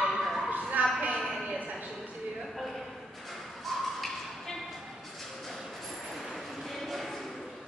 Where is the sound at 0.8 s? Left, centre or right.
Right.